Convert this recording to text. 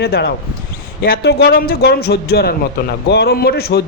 দাঁড়াও। এত গরম যে গরম সহ্য করার মতো না, গরম মোটে সহ্য।